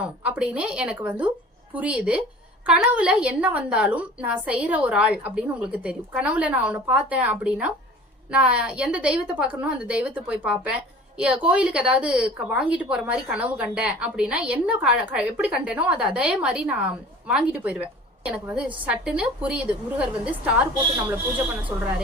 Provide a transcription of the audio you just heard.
அப்படின்னு எனக்கு வந்து புரியுது. கனவுல என்ன வந்தாலும் நான் செய்யற ஒரு ஆள் அப்படின்னு உங்களுக்கு தெரியும். கனவுல நான் ஒன்னு பார்த்தேன் அப்படின்னா நான் எந்த தெய்வத்தை பார்க்கணும் அந்த தெய்வத்தை போய் பார்ப்பேன். கோயிலுக்கு ஏதாவது வாங்கிட்டு போற மாதிரி கனவு கண்டேன் அப்படின்னா என்ன எப்படி கண்டேனோ அதை அதே மாதிரி நான் வாங்கிட்டு போயிருவேன். எனக்கு வந்து சட்டுன்னு புரியுது, முருகர் வந்து ஸ்டார் போட்டு நம்மளை பூஜை பண்ண சொல்றாரு.